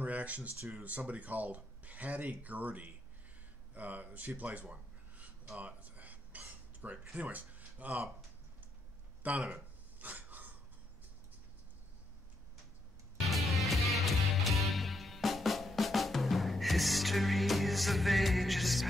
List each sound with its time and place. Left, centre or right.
0.0 s speech: right
4.4 s a sound: right
7.2 s speech: right
9.2 s speech: right
9.9 s a sound: right
13.3 s music: centre